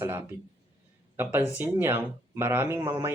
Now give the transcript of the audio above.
Kalapit. Napansin niyang maraming mamamayan.